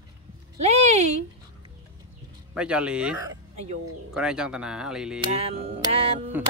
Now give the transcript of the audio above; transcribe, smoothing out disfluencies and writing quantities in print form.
លី បែចលី អាយ៉ូ កូនឯងចង់តាណាលីលី? បាំបាំ។